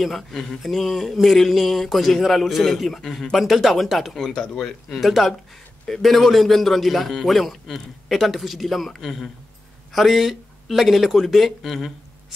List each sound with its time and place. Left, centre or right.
0.0 s speech: centre
4.1 s speech: centre
5.0 s speech: centre